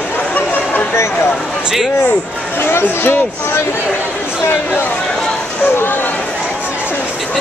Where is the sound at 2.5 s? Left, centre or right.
Left.